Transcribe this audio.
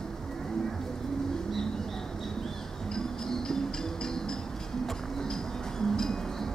(no speech)